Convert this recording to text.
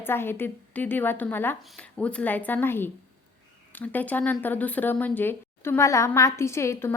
आहे ती दिवा तुम्हाला उचलायचा नाही. त्याच्यानंतर दुसरं म्हणजे तुम्हाला मातीचे.